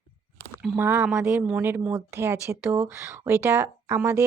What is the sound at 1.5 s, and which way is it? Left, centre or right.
Speech, right.